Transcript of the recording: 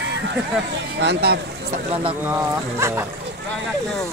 Mantap, mantap. Mantap.